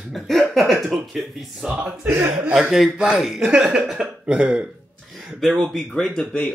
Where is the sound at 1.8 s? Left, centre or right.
Right.